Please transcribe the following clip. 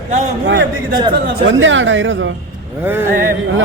ಒಂದೇ ಹಾಡ ಇರೋದು.